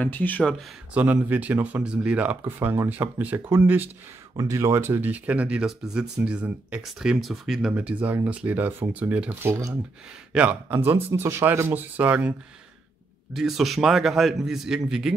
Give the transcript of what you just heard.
T-Shirt, sondern wird hier noch von diesem Leder abgefangen. Und ich habe mich erkundigt und die Leute, die ich kenne, die das besitzen, die sind extrem zufrieden damit. Die sagen, das Leder funktioniert hervorragend. Ja, ansonsten zur Scheide muss ich sagen, die ist so schmal gehalten, wie es irgendwie ging.